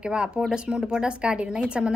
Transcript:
ஓகேவா? Photos 3 photos காட்டியிருந்தேன். இது சம்மந்தம்.